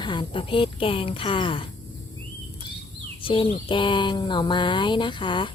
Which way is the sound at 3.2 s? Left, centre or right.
Left.